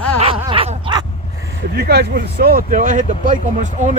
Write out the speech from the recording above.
If you guys would have saw it though, I had the bike almost on